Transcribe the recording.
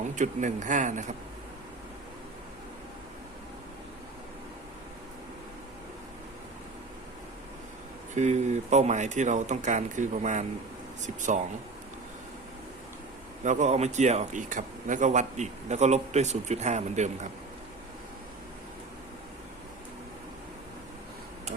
2.15 นะครับ คือเป้าหมายที่เราต้องการคือประมาณ 12 แล้วก็เอามาเจียออกอีกครับ แล้วก็วัดอีก แล้วก็ลบด้วย 0.5 เหมือนเดิมครับ